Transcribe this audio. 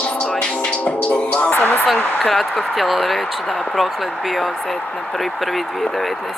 Stoji. Samo sam kratko htjela reći da je proklet bio zet na 1.1.2019.